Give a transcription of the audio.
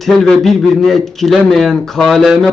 Tel ve birbirini etkilemeyen KLM.